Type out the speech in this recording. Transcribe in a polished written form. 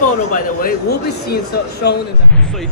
Photo, by the way, will be seen shown in the.